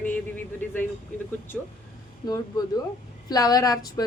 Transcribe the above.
ಇದೀವಿ. ಇದು ಡಿಸೈನ್, ಇದು ಕುಚ್ಚು ನೋಡ್ಬೋದು, ಫ್ಲವರ್ ಆರ್ಚ್.